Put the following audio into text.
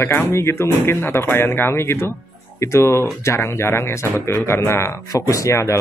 Kami gitu mungkin, atau klien kami gitu. Itu jarang-jarang ya sahabat PU, karena fokusnya adalah